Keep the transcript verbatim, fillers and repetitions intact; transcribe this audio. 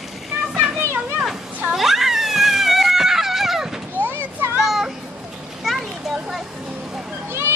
那上面有没有虫？啊！有虫。这里的会。